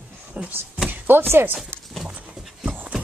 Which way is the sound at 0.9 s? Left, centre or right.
Right.